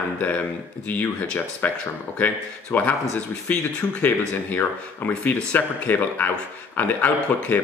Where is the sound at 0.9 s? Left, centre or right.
Left.